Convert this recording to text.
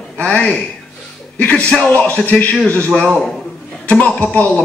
Aye. You could sell lots of tissues as well, to mop up all the